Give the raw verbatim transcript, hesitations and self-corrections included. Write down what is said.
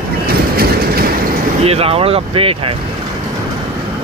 ये रावण का पेट है।